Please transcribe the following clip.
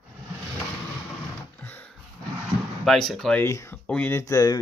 Basically, all you need to do